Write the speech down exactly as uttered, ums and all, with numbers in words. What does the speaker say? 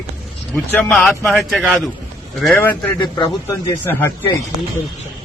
బుచ్చమ్మ ఆత్మహత్య కాదు, రేవంత్ రెడ్డి ప్రభుత్వం చేసిన హత్య ఇది.